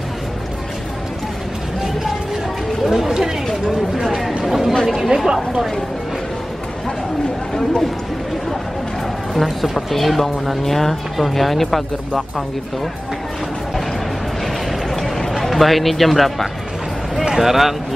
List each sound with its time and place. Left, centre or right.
2.9 s a sound: centre
4.8 s chatter: centre
5.3 s speech: centre
9.4 s speech: centre
14.4 s a sound: centre
15.5 s speech: centre
17.4 s speech: centre